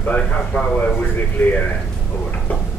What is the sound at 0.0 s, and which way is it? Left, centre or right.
Speech, left.